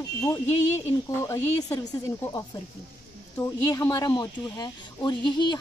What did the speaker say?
वो ये सर्विसेज इनको ऑफ़र की। तो ये हमारा मोटो है और यही।